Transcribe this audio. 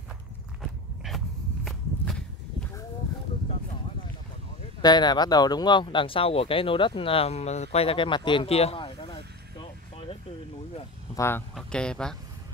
Đây là bắt đầu đúng không? Đằng sau của cái lô đất quay ra cái mặt tiền kia. Vâng, ok bác.